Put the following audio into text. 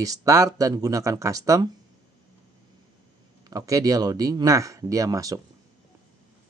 Start dan gunakan custom. Oke, dia loading. Nah, dia masuk.